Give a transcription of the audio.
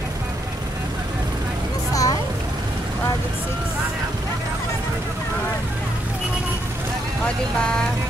Ano saan? Project 6. Ah. O, diba?